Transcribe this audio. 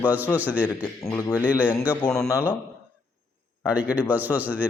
Bus வசதி இருக்குது. உங்களுக்கு வெளியில் எங்கே போகணுன்னாலும் அடிக்கடி பஸ் வசதி.